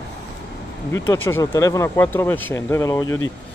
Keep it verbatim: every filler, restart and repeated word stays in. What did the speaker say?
In tutto ciò c'ho il telefono al quattro per cento, eh, ve lo voglio dire.